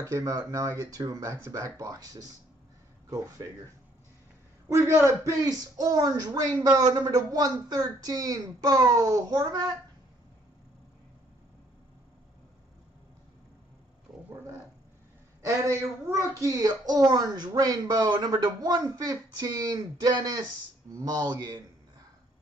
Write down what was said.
Came out. Now I get two in back-to-back boxes. Go figure. We've got a base orange rainbow number to 113, Bo Horvat. Bo Horvat. And a rookie orange rainbow number to 115, Denis Malgin.